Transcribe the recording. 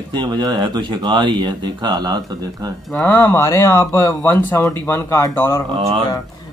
देखते हैं, वजह है तो शिकार ही है, देखा हालात तो देखा है। हाँ, हमारे यहाँ अब 171 का डॉलर हो चुका है।